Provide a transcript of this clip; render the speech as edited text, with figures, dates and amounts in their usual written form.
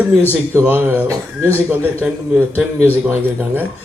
Music வந்து trend music வாங்கியிருக்காங்க.